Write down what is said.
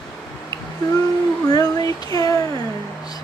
Who really cares?